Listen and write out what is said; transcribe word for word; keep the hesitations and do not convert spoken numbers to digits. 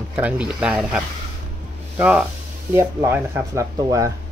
กำลังดีดได้นะครับ ก็เรียบร้อยนะครับสำหรับตัว